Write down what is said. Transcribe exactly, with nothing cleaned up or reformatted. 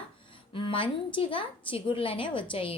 మంచిగా చిగుర్లనే వచ్చాయి.